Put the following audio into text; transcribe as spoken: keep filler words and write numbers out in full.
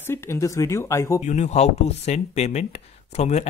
That's it in this video. I hope you knew how to send payment from your